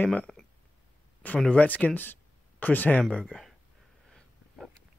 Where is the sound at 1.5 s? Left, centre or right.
Left.